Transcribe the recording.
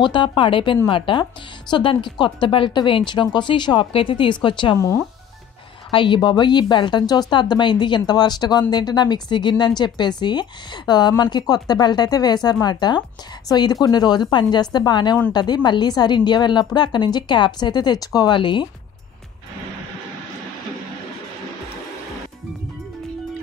మూత పాడైపోయిందన్నమాట. సో దానికి కొత్త బెల్ట్ వేయించడం కోసం ఈ షాప్కి అయితే తీసుకొచ్చాము. అయ్యి బాబా, ఈ బెల్ట్ని చూస్తే అర్థమైంది ఎంత వరస్ట్గా ఉందేంటి నా మిక్సీ గిన్నె అని చెప్పేసి. మనకి కొత్త బెల్ట్ అయితే వేశారన్నమాట. సో ఇది కొన్ని రోజులు పనిచేస్తే బాగానే ఉంటుంది. మళ్ళీ ఈసారి ఇండియా వెళ్ళినప్పుడు అక్కడి నుంచి క్యాప్స్ అయితే తెచ్చుకోవాలి.